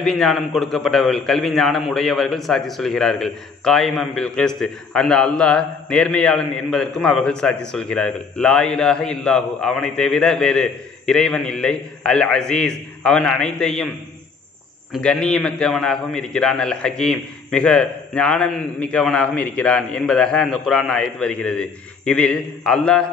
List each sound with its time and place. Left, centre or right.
0.0 s a man's voice: centre
14.9 s a man's voice: centre